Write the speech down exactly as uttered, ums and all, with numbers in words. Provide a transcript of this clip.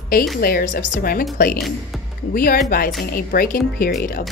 Eight layers of ceramic plating. We are advising a break-in period of